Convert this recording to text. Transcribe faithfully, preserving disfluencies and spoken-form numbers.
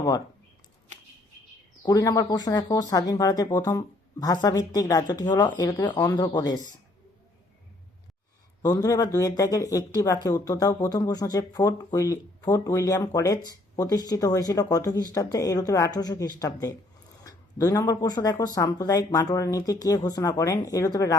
কুড়ি নম্বর প্রশ্ন দেখো, স্বাধীন ভারতের প্রথম ভাষাভিত্তিক রাজ্যটি হলো, এর উত্তর অন্ধ্রপ্রদেশ। বন্ধুরা, এবার দুয়ের দাগের একটি বাক্যে উত্তর দাও। প্রথম প্রশ্ন হচ্ছে, fort Willi fort William college প্রতিষ্ঠিত হয়েছিল কত খ্রিস্টাব্দে? এর উত্তর আঠারোশো খ্রিস্টাব্দে। দুই নম্বর প্রশ্ন দেখো, সাম্প্রদায়িক বাটোয়ারা নীতি কে ঘোষণা করেন? এর উত্তর।